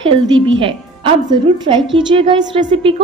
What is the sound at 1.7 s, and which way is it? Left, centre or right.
Speech, centre.